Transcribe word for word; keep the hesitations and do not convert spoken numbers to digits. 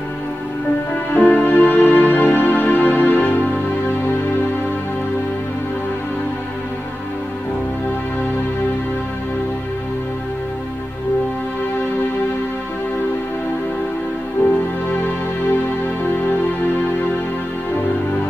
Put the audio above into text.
(no speech)